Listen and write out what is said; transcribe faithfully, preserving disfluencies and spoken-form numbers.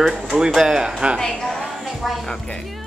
Vui vẻ ha. Này có này quay. Okay.